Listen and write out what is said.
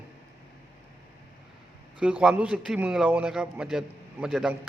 คือความรู้สึกที่มือเรานะครับ มันจะดัง